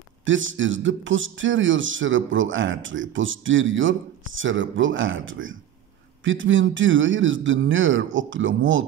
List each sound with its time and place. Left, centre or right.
0.2 s a man's voice: right